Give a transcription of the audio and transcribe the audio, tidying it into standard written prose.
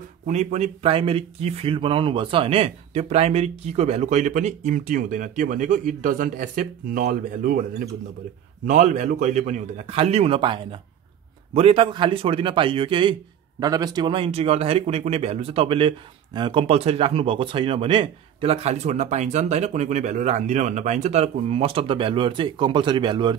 कुनै पनि प्राइमेरी की फिल्ड बनाउनु भएको छ भने त्यो प्राइमेरी कीको भ्यालु कहिले पनि इम्टी हुँदैन। त्यो भनेको it doesn't accept null value भनेर नै बुझ्नु पऱ्यो। नल भ्यालु कहिले पनि हुँदैन, खाली हुन पाएन। बरु यताको खाली छोडिदिन पाइयो कि है। डाटाबेस टेबलमा इन्ट्री गर्दाखेरि कुनै कुनै भ्यालु चाहिँ तपाईँले कम्पलसरी राख्नुभएको छैन भने त्यसलाई खाली छोड्न पाइन्छ नि त, होइन? कुनै कुनै भ्यालुहरू हान्दिनँ भन्न पाइन्छ, तर most of the भ्यालुहरू चाहिँ कम्पलसरी भ्यालुहरू।